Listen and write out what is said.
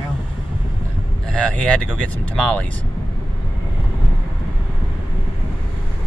He had to go get some tamales.